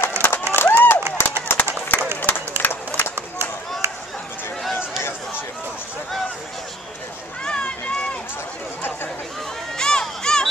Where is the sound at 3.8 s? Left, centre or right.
Right.